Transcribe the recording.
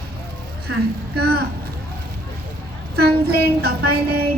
ค่ะ ก็ ฟังเพลงต่อไปเลย